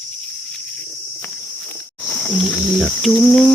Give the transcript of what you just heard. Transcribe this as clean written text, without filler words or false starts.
นี่อีกจุ่มหนึ่ง